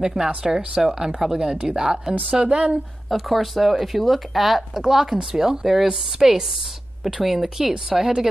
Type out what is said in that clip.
McMaster, so I'm probably going to do that. And so then, of course, though, if you look at the Glockenspiel, there is space between the keys. So I had to get